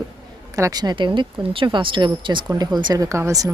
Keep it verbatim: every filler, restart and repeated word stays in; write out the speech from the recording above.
Collection అయితే ఉంది. కొంచెం ఫాస్ట్గా బుక్ చేసుకోండి హోల్సేల్గా కావాల్సిన.